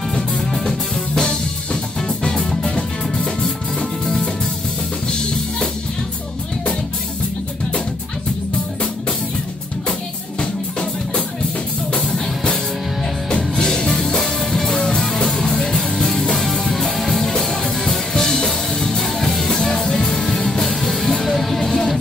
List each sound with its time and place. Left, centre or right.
0.4 s music: centre
1.1 s drum kit: left
2.0 s music: left
3.8 s music: centre
10.4 s music: left
13.4 s music: centre
14.1 s music: left
14.5 s music: centre
15.8 s music: centre
19.4 s music: centre
20.2 s music: centre